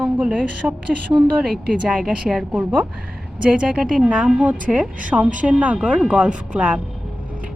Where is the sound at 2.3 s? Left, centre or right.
Centre.